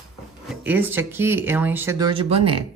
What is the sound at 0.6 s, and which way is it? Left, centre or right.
Speech, centre.